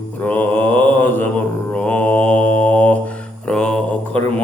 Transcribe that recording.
র জবর র, র অক্ষর।